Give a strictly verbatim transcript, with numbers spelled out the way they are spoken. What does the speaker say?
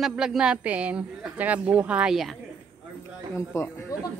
Na vlog natin, tsaka buhaya. Yun po.